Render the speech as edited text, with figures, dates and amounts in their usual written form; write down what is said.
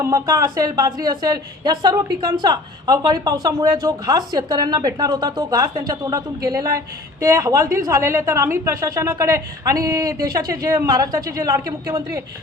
मका असेल, बाजरी असेल, या सर्व पिकांचा अवकाळी पावसामुळे जो घास शेतकऱ्यांना भेटणार होता तो घास त्यांच्या तोंडातून गेलेला आहे. ते हवालदिल झालेले. तर आम्ही प्रशासनाकडे आणि देशाचे जे महाराष्ट्राचे जे लाडके मुख्यमंत्री.